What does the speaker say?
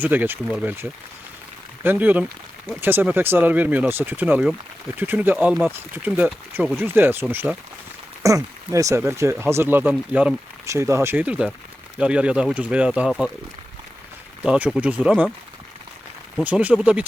De geçkin var belki. Ben diyordum keseme pek zarar vermiyor nasılsa tütün alıyorum. Tütünü de almak, tütün de çok ucuz değil sonuçta. Neyse belki hazırlardan yarım şey daha şeydir de yarı yarıya daha ucuz veya daha çok ucuzdur ama sonuçta bu da bir